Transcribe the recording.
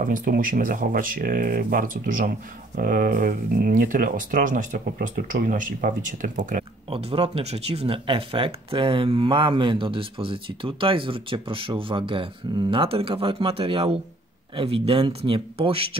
A więc tu musimy zachować bardzo dużą nie tyle ostrożność, co po prostu czujność i bawić się tym pokrętłem. Odwrotny, przeciwny efekt mamy do dyspozycji tutaj. Zwróćcie proszę uwagę na ten kawałek materiału. Ewidentnie pościągnięty.